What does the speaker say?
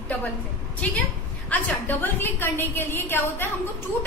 Double click, ठीक है। अच्छा, डबल क्लिक करने के लिए क्या होता है, हमको 2